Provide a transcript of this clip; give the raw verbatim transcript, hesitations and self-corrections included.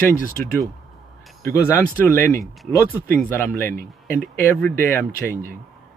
Changes to do because I'm still learning lots of things that I'm learning, and every day I'm changing.